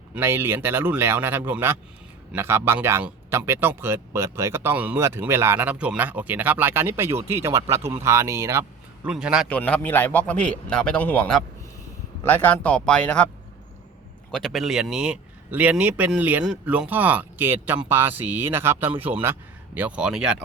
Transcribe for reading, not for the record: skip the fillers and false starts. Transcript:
ในเหรียญแต่ละรุ่นแล้วนะท่านผู้ชมนะ นะครับบางอย่างจำเป็นต้องเปิดเผยก็ต้องเมื่อถึงเวลานะท่านผู้ชมนะโอเคนะครับรายการนี้ไปอยู่ที่จังหวัดปทุมธานีนะครับรุ่นชนะจนนะครับมีหลายบล็อกนะพี่นะครับไม่ต้องห่วงนะครับ รายการต่อไปนะครับ ก็จะเป็นเหรียญนี้ เหรียญนี้เป็นเหรียญหลวงพ่อเกตจำปาสีนะครับท่านผู้ชมนะ เดี๋ยวขออนุญาต